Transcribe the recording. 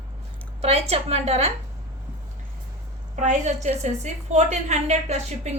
Price చెప్పమంటారా? Price వచ్చేసేసి 1400 plus shipping.